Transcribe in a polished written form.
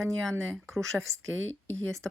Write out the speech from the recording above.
Pani Joanny Kruszewskiej i jest to